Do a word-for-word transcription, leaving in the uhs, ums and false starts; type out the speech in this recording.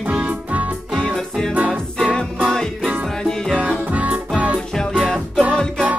И на все, на все мои признания получал я только.